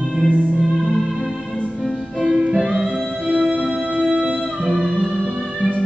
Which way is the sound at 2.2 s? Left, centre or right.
Right.